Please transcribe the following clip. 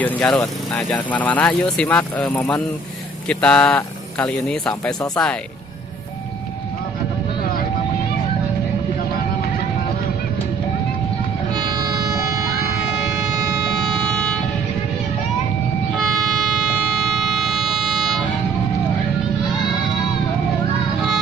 Garut. Nah, jangan kemana-mana, yuk simak momen kita kali ini sampai selesai.